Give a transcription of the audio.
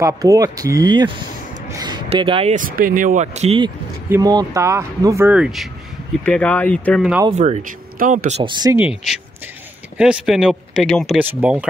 Pra pôr aqui, pegar esse pneu aqui e montar no verde. E pegar e terminar o verde. Então, pessoal, seguinte. Esse pneu peguei um preço bom.